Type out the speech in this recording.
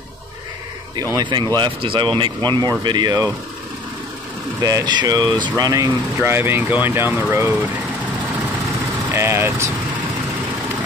The only thing left is I will make one more video that shows running, driving, going down the road at,